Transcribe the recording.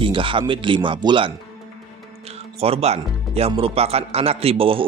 Hingga hamil 5 bulan. Korban yang merupakan anak di bawah